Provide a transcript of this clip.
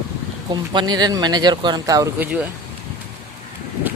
Company ren manager ko namta auri ko hujua.